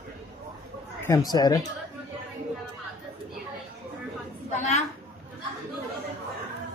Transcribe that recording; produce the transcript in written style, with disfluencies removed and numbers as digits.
كم سعره؟